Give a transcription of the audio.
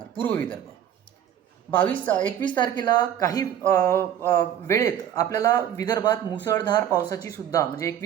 पूर्व विदर्भ 22-21 तारखेला काही वेळेत आपल्याला विदर्भात मुसळधार पावसाची सुद्धा म्हणजे 21.